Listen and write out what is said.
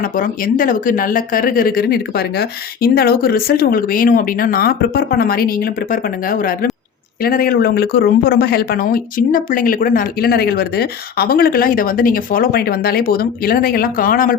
பண்ண போகிறோம். எந்த அளவுக்கு நல்ல கரு கரு கருன்னு இருக்கு பாருங்க. இந்த அளவுக்கு ரிசல்ட் உங்களுக்கு வேணும் அப்படின்னா நான் ப்ரிப்பேர் பண்ண மாதிரி நீங்களும் ப்ரிப்பேர் பண்ணுங்க. ஒரு இளநரைகள் உள்ளவங்களுக்கு ரொம்ப ரொம்ப ஹெல்ப் பண்ணும். சின்ன பிள்ளைங்களுக்கு கூட இளநரைகள் வருது. அவங்களுக்கெல்லாம் இதை வந்து நீங்கள் ஃபாலோ பண்ணிட்டு வந்தாலே போதும், இளநரைகள்லாம் காணாமல்.